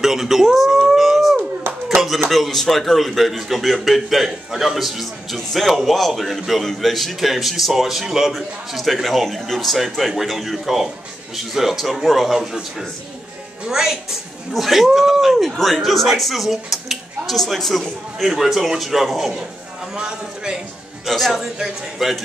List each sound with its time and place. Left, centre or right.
0.0 s livestock: centre
2.3 s a man's voice: centre
13.7 s a woman's voice: centre
20.0 s a man's voice: centre
21.0 s a man's voice: centre